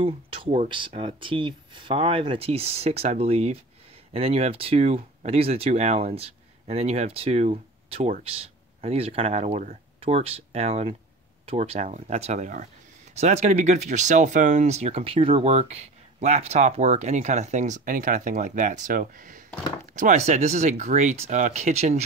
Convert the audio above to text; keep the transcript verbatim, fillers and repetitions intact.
Torx, a T five and a T six, I believe. And then you have two, or these are the two Allens, and then you have two Torx. Or these are kinda out of order. Torx, Allen, Torx, Allen. That's how they are. So that's gonna be good for your cell phones, your computer work, laptop work, any kind of things, any kind of thing like that. So that's why I said this is a great, uh, kitchen